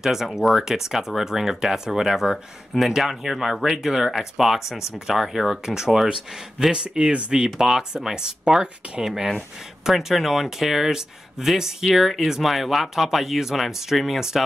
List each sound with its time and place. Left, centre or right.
0.0 s speech: centre
6.7 s speech: centre